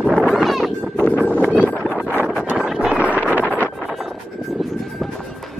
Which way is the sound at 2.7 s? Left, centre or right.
Right.